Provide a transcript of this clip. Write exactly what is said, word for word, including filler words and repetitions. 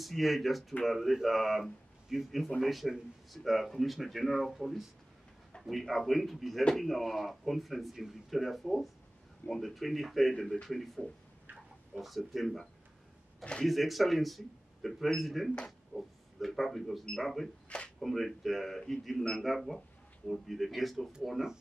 C A, just to uh, um, give information, uh, Commissioner General of Police, we are going to be having our conference in Victoria Falls on the twenty-third and the twenty-fourth of September. His Excellency, the President of the Republic of Zimbabwe, Comrade uh, E D Mnangagwa, will be the guest of honor.